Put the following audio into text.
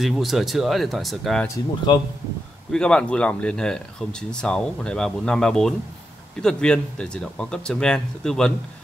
Dịch vụ sửa chữa điện thoại Sky 910. Quý vị các bạn vui lòng liên hệ 096 123 4534. Kỹ thuật viên để di động cao cấp.vn sẽ tư vấn.